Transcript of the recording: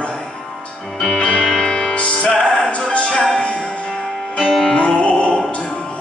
Right stands a champion robed in